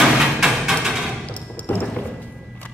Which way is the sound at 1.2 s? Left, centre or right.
Left.